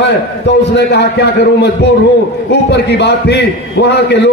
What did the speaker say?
है। तो उसने कहा क्या करूं, मजबूर हूं। ऊपर की बात थी, वहां के लोग।